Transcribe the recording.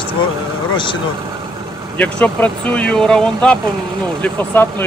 Розчину? Якщо працюю раундапом, ну, гліфосатною.